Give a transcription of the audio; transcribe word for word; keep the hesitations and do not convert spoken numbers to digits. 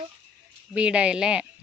ಬೀಡ ಎಲೆ.